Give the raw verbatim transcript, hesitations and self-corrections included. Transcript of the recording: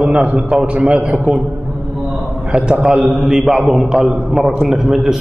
الناس من طلبة العلم ما يضحكون، حتى قال لي بعضهم، قال مرة كنا في مجلس.